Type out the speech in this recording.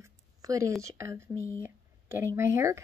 Footage of me getting my hair cut.